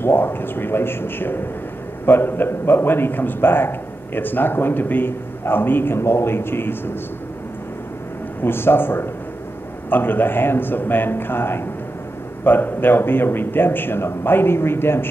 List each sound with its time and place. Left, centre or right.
0.0 s a man's voice: left
8.4 s a man's voice: left